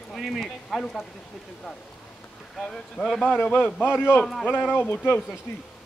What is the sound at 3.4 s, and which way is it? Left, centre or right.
Speech, left.